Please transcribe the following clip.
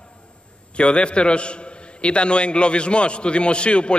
Και ο δεύτερος ήταν ο εγκλωβισμός του δημοσίου.